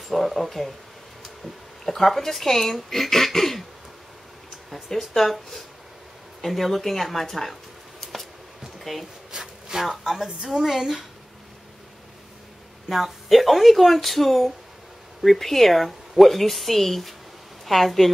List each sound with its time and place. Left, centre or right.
0.1 s a woman's voice: centre
4.8 s a woman's voice: centre
8.0 s a sound: centre
9.3 s a sound: centre
9.8 s a woman's voice: centre
12.9 s a woman's voice: centre